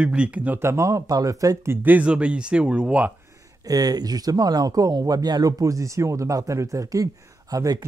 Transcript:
Public, notamment par le fait qu'il désobéissait aux lois. Et justement, là encore, on voit bien l'opposition de Martin Luther King avec